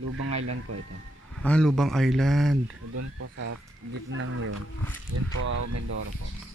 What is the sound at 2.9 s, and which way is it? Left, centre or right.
Speech, right.